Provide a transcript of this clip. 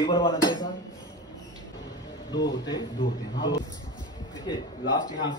Labour वाला कैसा? दो होते हैं। दो होते हैं, हाँ। देखिए लास्ट यहाँ।